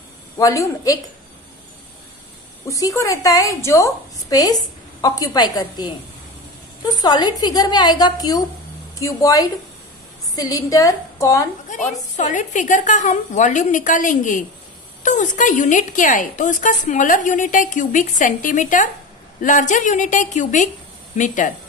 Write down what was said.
Volume एक उसी को रहता है जो स्पेस ऑक्यूपाई करती है। तो सॉलिड फिगर में आएगा cube, cuboid, cylinder, cone. और सॉलिड फिगर का हम वॉल्यूम निकालेंगे तो उसका यूनिट क्या है? तो उसका स्मॉलर यूनिट है cubic centimetre, larger unit है क्यूबिक मीटर।